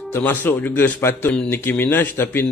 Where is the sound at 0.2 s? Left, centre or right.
Left.